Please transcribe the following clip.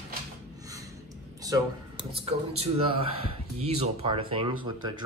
So let's go into the Yeazel part of things with the